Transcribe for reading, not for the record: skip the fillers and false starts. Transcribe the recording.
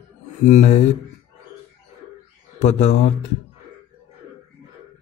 नए पदार्थ।